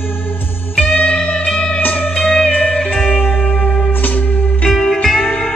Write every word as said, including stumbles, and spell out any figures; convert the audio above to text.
(no speech)